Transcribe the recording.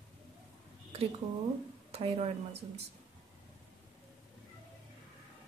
Cricothyroid muscles.